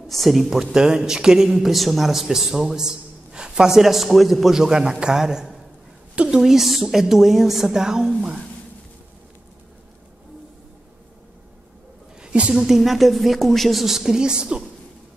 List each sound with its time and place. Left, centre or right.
0.1 s speech: centre
12.2 s a sound: centre
12.5 s speech: centre